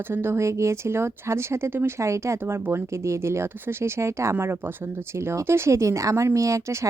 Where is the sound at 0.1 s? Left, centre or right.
Right.